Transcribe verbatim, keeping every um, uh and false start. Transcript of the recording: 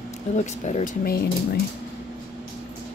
It looks better to me anyway.